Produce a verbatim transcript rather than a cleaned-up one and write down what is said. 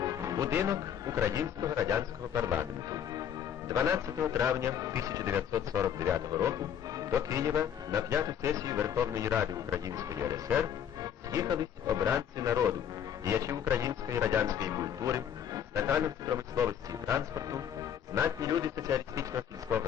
Будинок Українського радянського парламенту. дванадцятого травня тисяча дев'ятсот сорок дев'ятого року до Києва на п'яту сесію Верховної Ради Української Р С Р з'їхались обранці народу, діячі української радянської культури, стахановці промисловості і транспорту, знатні люди соціалістичного сільського.